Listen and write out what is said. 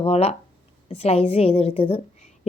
സവോള സ്ലൈസ് ചെയ്തെടുത്തത്.